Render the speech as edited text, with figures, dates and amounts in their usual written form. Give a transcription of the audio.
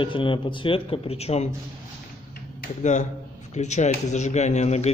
Замечательная подсветка, причем когда включаете зажигание, она горит.